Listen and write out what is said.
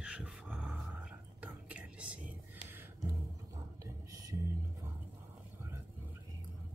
Şifa Rabbim gelsin, nurla dönsün, valla Farat Nur.